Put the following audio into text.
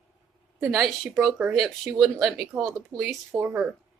The night she broke her hip, she wouldn't let me call the police for her.